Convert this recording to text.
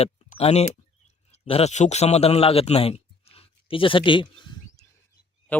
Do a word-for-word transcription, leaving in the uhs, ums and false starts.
आणि घरात सुख समाधान लागत नाही. त्याच्यासाठी. ह्या.